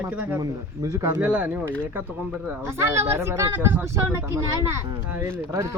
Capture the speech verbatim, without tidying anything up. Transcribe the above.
ಮುಂದೆ ಮ್ಯೂಸಿಕ್. ಇಲ್ಲ, ನೀವು ಏಕ ತಗೊಂಡ್ಬಿಡ್ರಿ. ಹೊಸ ಲವರ್ ಸಿಕ್ಕಾನಂತ ಖುಷಿ ಅವನಕ್ಕಿ ನಾಳೆ. ರೆಡಿ.